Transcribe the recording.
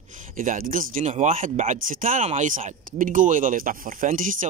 إذا تقص جنح واحد بعد ستارة ما يصعد، بالقوة يظل يطفر. فانت شو تسوي؟